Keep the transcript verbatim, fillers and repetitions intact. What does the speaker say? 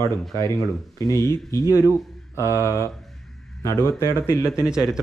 പാടും കാര്യങ്ങളും. പിന്നെ ഈ ഈ ഒരു ആ, നടുവത്തേടത്ത് ഇല്ലത്തിന് ചരിത്രം.